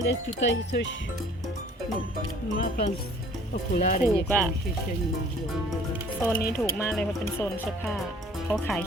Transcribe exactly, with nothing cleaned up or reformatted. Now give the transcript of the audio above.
Ale tutaj coś. No, ma pan okulary, nie ถูกอะ chce mi się sięgnąć, bo będę โซนนี้ถูกมากเลยเพราะเป็นโซนเสื้อผ้าเขาขาย